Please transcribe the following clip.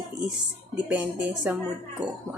Is depende sa mood ko.